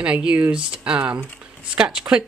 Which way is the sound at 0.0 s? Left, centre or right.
Centre.